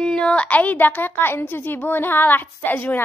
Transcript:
انه اي دقيقة أنتم تبونها راح تستأجرونها.